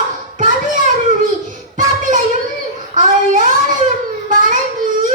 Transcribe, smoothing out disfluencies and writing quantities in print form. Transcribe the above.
கவி அருவி. தமிழையும் அவையோரையும் வணங்கி.